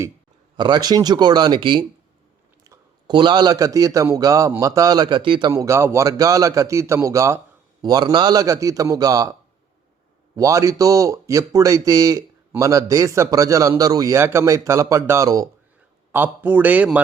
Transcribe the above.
రక్షించుకోవడానికి కులాలకు అతీతముగా, మతాలకు అతీతముగా, వర్గాలకు అతీతముగా, వర్ణాలకు అతీతముగా వారితో ఎప్పుడైతే మన దేశ ప్రజలందరూ ఏకమై తలపడ్డారో అప్పుడే మన